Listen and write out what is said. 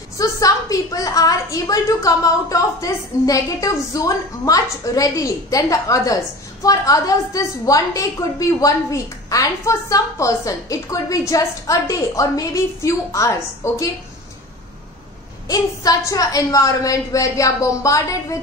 So some people are able to come out of this negative zone much readily than the others. For others, this one day could be 1 week, and for some person, it could be just a day or maybe few hours, okay? In such an environment where we are bombarded with